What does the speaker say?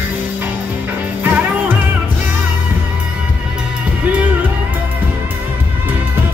I don't have time.